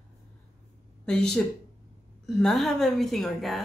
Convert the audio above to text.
That you should not have everything organic.